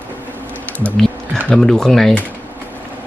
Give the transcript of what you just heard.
แบบนี้เรามาดูข้างใน